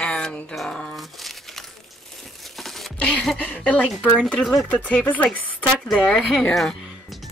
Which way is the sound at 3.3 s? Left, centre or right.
Left.